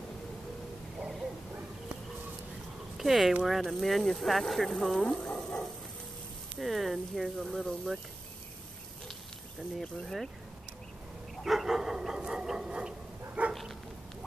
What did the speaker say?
Okay, we're at a manufactured home, and here's a little look at the neighborhood.